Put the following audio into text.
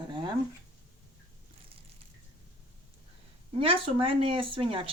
Беремо. М'ясо у мене свиняче.